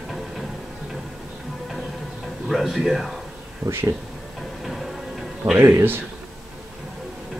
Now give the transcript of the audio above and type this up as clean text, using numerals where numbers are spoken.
Raziel. Oh shit. Oh, there he is.